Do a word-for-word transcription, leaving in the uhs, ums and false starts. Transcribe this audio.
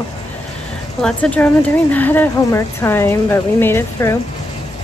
Lots of drama during that at homework time, but we made it through.